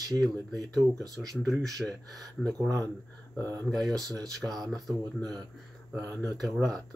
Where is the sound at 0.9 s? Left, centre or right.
Right.